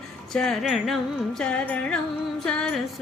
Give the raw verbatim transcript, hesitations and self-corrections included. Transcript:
சரணம் சரணம். சரஸ்வதி.